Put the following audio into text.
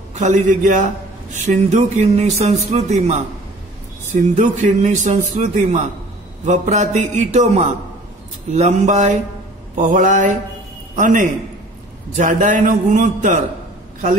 ખાલી જગ્યા સિંધુ ખીણની સંસ્કૃતિમાં વપરાતી ઈંટોમાં લંબાઈ, પહોળાઈ અને જાડાઈનો ગુણોત્તર ખાલી.